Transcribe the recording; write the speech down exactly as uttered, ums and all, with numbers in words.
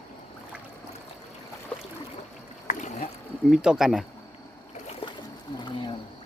มีต่อกันอ่ะ Mahal.